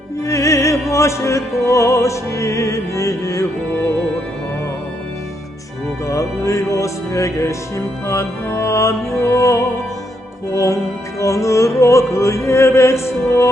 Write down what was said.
임하실 것이미로다. 주가 의로 세계 심판하며 공평으로 그의 백성.